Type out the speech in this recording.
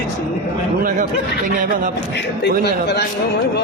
ลุงนะครับ เป็นไงบ้างครับฟื้นยังครับ ฝรั่ง